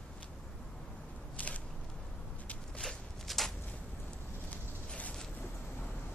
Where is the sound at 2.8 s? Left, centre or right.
Centre.